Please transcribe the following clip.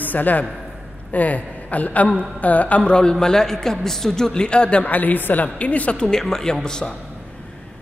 Salam. Amrul malaikah bisujud li Adam alaihi salam. Ini satu nikmat yang besar.